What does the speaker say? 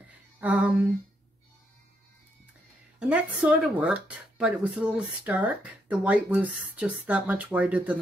And that sort of worked, but it was a little stark. The white was just that much whiter than